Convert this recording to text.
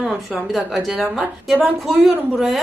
Şu an bir dakika, acelem var. Ya ben koyuyorum buraya.